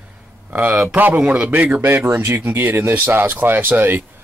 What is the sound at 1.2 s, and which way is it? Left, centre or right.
Speech, right.